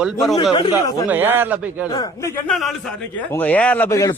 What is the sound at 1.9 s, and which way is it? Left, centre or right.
A man's voice, centre.